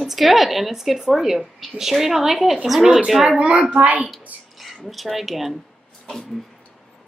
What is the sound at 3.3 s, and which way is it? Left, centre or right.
Speech, right.